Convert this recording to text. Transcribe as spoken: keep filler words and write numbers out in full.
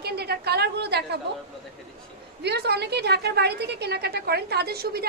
এটার কালারগুলো দেখাবো। ভিউয়ার্স, অনেকেই ঢাকার বাইরে থেকে কেনাকাটা করেন, তাদের সুবিধা।